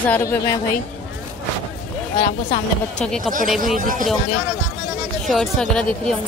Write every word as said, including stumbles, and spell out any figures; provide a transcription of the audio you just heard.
हज़ार रुपये में भाई। और आपको सामने बच्चों के कपड़े भी दिख रहे होंगे, शर्ट्स वगैरह दिख रही होंगी।